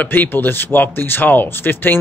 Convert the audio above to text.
People that's walked these halls, 15.